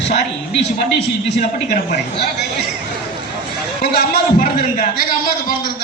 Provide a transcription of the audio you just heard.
Sorry, this what is this பட்டி கிடப்பாரு. உங்க அம்மாவுக்கு பிறந்திருந்தா? எங்க அம்மாவுக்கு பிறந்திருந்தா.